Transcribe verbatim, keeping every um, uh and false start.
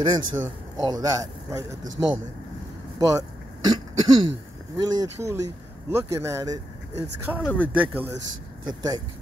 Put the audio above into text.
Into all of that right at this moment. But really and truly looking at it, it's kind of ridiculous to think.